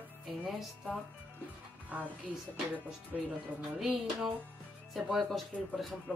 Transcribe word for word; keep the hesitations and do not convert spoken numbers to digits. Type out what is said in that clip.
En esta, aquí se puede construir otro molino, se puede construir, por ejemplo,